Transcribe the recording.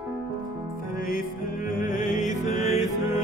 They, they, they,